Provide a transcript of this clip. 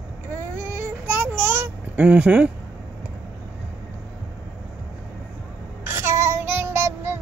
Mm-hmm.